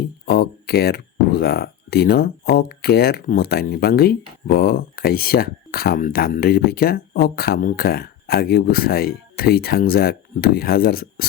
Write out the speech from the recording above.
O Ker puja dino o Ker mwtaini bagwi bo kaisa kham dan rwphaikha. O kham wngkha age bwsai thwi thangjak 2000.